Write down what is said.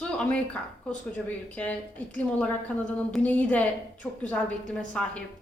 Amerika, koskoca bir ülke. İklim olarak Kanada'nın güneyi de çok güzel bir iklime sahip.